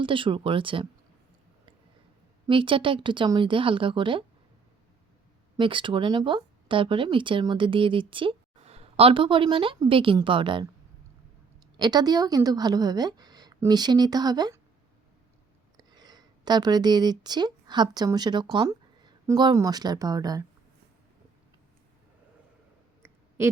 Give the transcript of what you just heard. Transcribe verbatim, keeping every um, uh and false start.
শুরু করেছে। মিক্সচারটা একটু চামচ দিয়ে হালকা করে মিক্সড করে নেব। তারপরে মিক্সচারের মধ্যে দিয়ে দিচ্ছি অল্প পরিমাণে বেকিং পাউডার। এটা দিয়েও কিন্তু ভালোভাবে মিশিয়ে নিতে হবে। তারপরে দিয়ে দিচ্ছি হাফ চামচেরও কম গরম মশলার পাউডার।